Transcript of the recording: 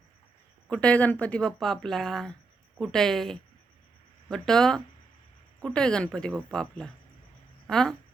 कुठं आहे गणपती बाप्पा आपला? कुठं आहे गट्ट? कुठं आहे गणपती बाप्पा आपला? हां.